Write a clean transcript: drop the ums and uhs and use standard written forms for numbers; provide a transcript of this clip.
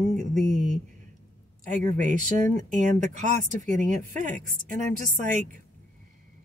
The aggravation and the cost of getting it fixed. And I'm just like,